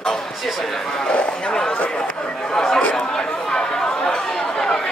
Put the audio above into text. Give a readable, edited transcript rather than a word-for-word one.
你那边有。